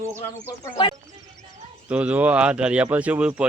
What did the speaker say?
તો જો આ ઢારિયા પર શું બધું.